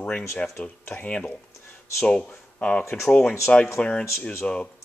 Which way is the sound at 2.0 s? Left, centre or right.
Left.